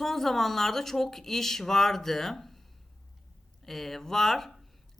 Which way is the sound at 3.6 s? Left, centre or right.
Centre.